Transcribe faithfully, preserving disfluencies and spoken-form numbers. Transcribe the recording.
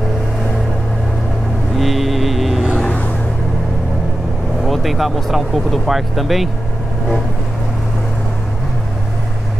E vou tentar mostrar um pouco do parque também.